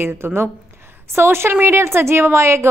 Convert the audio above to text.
ചെയ്തെത്തുന്നു. Social മീഡിയയിൽ സജീവമായ.